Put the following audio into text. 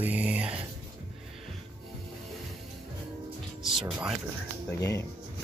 Survivor, the game.